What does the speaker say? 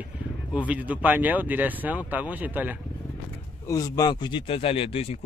O vídeo do painel, direção, tá bom, gente? Olha, os bancos de trás ali, dois.